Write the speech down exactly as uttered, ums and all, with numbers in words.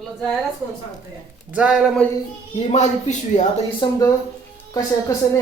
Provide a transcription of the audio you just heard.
तुला जायलाच कोण सांगतंय? जायला म्हणजे ही माझी पिशवी आहे. आता ही समज कशा कसं नाही.